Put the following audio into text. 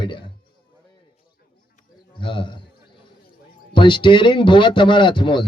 પડ્યા. હા, પણ સ્ટેરિંગ ભુવા તમારા હાથમાં.